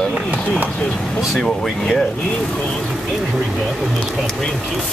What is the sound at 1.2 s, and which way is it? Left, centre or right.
Speech, centre.